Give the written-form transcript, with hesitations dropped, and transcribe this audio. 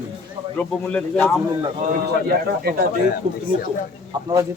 দ্রব্যমূল্যের দাম এটা যে খুব দ্রুত আপনারা যে।